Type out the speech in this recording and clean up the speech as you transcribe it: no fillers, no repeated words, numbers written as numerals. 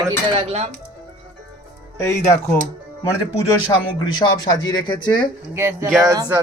এটা রাখলাম। এই দেখো, মনে হচ্ছে পুজোর সামগ্রী সব সাজিয়ে রেখেছে। গ্যাস। গ্যাস।